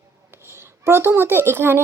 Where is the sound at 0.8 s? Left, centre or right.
Right.